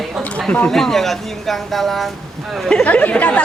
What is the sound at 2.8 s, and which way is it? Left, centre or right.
Speech, left.